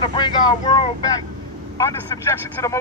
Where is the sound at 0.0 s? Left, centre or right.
Centre.